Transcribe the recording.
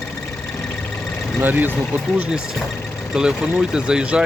На різну потужність. Телефонуйте, заїжджайте.